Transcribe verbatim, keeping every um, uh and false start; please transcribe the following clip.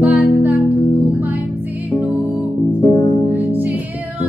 Dar tu nu m-ai ținut. Și eu.